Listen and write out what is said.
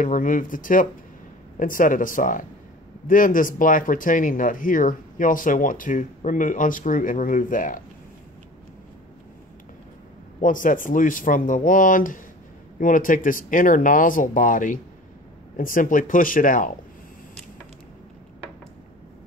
And remove the tip and set it aside. Then this black retaining nut here, you also want to unscrew and remove that. Once that's loose from the wand, you want to take this inner nozzle body and simply push it out.